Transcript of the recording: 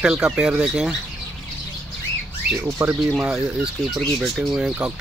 का पैर देखें, ये ऊपर भी इसके ऊपर भी बैठे हुए हैं।